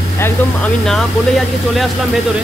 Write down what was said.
একদম আমি না বলেই আজকে চলে আসলাম ভেতরে।